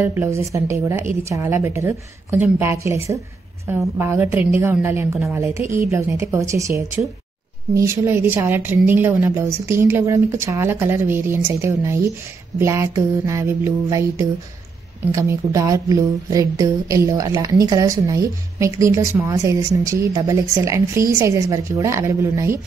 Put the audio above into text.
Blouses కంటే కూడా ఇది చాలా బెటర్. కొంచెం బ్యాక్లెస్, బాగా ట్రెండీగా ఉండాలి అనుకున్న వాళ్ళైతే ఈ బ్లౌజ్ని అయితే పర్చేస్ చేయొచ్చు. మీషోలో ఇది చాలా ట్రెండింగ్లో ఉన్న బ్లౌజ్. దీంట్లో కూడా మీకు చాలా కలర్ వేరియంట్స్ అయితే ఉన్నాయి. Black, navy blue, white, ఇంకా మీకు dark blue, red, yellow అలా అన్ని కలర్స్ ఉన్నాయి. మీకు దీంట్లో స్మాల్ సైజెస్ నుంచి XXL and free sizes వరకు కూడా అవైలబుల్ ఉన్నాయి.